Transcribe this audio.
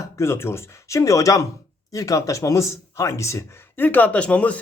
Göz atıyoruz. Şimdi hocam, ilk antlaşmamız hangisi? İlk antlaşmamız